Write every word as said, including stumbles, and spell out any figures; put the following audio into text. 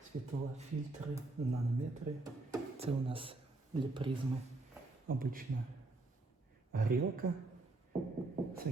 Світлофільтри, нанометри. Це у нас для призми обична грілка. Це.